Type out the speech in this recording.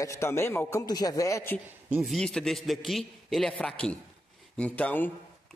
Também, mas o campo do Chevette, em vista desse daqui, ele é fraquinho. Então,